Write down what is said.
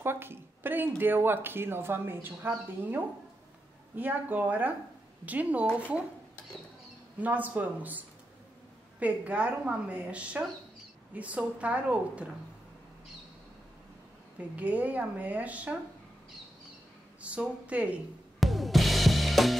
Aqui. Prendeu aqui novamente o rabinho e agora, de novo, nós vamos pegar uma mecha e soltar outra. Peguei a mecha, soltei.